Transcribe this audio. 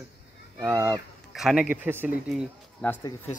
खाने की फैसिलिटी, नाश्ते की।